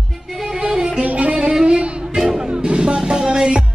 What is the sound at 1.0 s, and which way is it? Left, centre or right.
Music, right.